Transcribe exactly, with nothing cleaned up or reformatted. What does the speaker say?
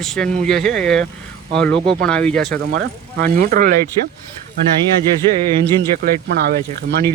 સ્ટેન્ડનું જે છે એ લોગો પણ આવી જશે તમારે. આ ન્યુટ્રલ લાઇટ છે અને અહીંયા જે છે એ engine check light પણ આવે છે કે માની.